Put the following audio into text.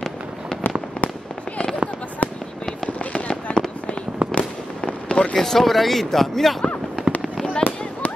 Che, algo está pasando en YPF. ¿Por qué quedan tantos ahí? Porque sobra guita. Mirá.